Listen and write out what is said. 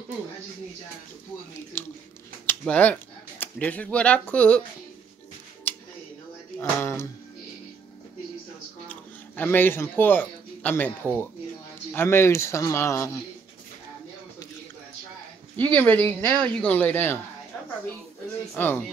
I just need y'all to support me through. But this is what I cook. I made some pork. I meant pork. I made some, you getting ready to eat now? You gonna lay down? I probably eat a little Oh.